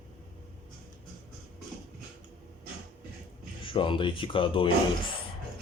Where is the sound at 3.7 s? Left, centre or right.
Centre.